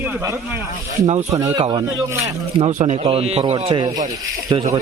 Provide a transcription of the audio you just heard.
951, 951 forward છે, જોઈ શકો.